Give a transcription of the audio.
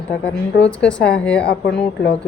कारण रोज कसं आहे, आपण उठलो की.